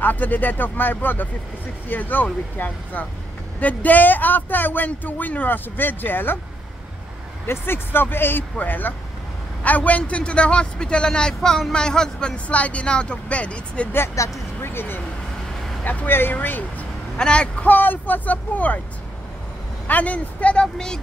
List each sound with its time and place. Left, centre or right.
0.0 s speech: left
7.4 s a man's voice: left
14.2 s speech: left
14.6 s vehicle: left
15.8 s speech: left
16.1 s speech: left
16.3 s speech: left
17.2 s a man's voice: left
17.6 s speech: left
19.9 s a man's voice: left
20.6 s a woman's voice: centre